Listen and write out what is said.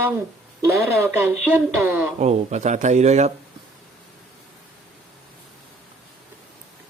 อง และรอการเชื่อมต่อ โอ้ภาษาไทยด้วยครับ